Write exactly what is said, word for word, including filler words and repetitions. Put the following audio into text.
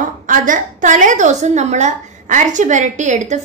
അത് തലേ ദിവസം നമ്മൾ അരച്ച് പുരട്ടി എടുത്ത്.